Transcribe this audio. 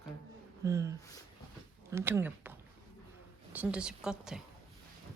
엄청 예뻐. 진짜 집 같아.